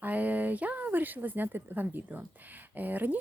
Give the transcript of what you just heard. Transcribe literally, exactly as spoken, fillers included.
А я вирішила зняти вам відео. Раніше.